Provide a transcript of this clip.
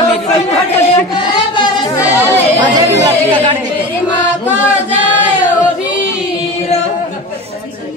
मेरी।